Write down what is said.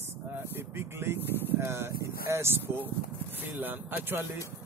A big lake in Espoo, Finland. Actually,